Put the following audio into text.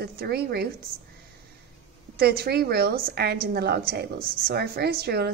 The three rules aren't in the log tables. So our first rule